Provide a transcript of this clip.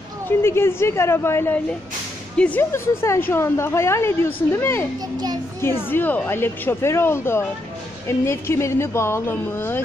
Şimdi gezecek arabayla Ali. Geziyor musun sen şu anda? Hayal ediyorsun değil mi? Geziyor. Geziyor. Ali şoför oldu. Emniyet kemerini bağlamış.